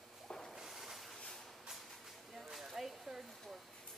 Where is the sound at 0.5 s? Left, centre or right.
Centre.